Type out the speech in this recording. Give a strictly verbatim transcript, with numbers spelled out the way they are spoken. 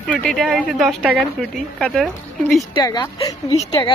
ফ্রুটিটা হয়েছে দশ টাকার ফ্রুটি, কত? বিশ টাকা, বিশ টাকা।